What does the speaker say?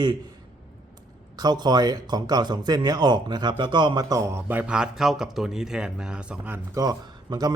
เข้าคอยของเก่า 2 เส้นนี้ออกนะครับ แล้วก็มาต่อบายพาสเข้ากับตัวนี้แทนนะฮะสองอันก็มันก็